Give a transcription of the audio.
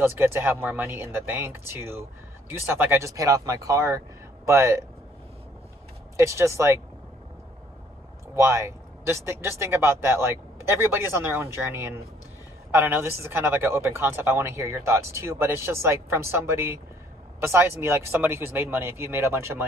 Feels good to have more money in the bank to do stuff. Like, I just paid off my car, but it's just like, why? Just think about that. Like, everybody is on their own journey, and I don't know, this is kind of like an open concept. I want to hear your thoughts too, but it's just like from somebody besides me, like somebody who's made money. If you've made a bunch of money,